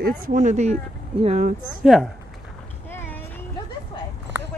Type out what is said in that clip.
It's one of the, you know, it's... Yeah. No, this way.